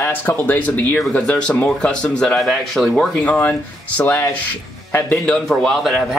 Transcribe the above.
Last couple days of the year because there's some more customs that I've actually working on slash have been done for a while that I